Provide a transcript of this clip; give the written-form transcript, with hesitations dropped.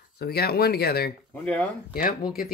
So we got one together. One down. Yep, we'll get the